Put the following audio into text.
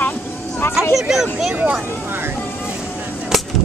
I can do a big one.